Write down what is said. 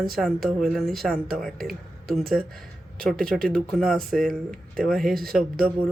शांत होईल आणि शांत वाटेल. तुमचं छोटे छोटे दुखणं असेल तेव्हा हे शब्द बोलून.